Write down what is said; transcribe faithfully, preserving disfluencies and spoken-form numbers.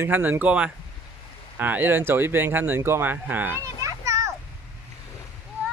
看能过吗？啊，一人走一边看能过吗？啊。你不要走。